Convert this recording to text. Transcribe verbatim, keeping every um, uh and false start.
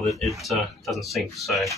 That it uh, doesn't sink. So.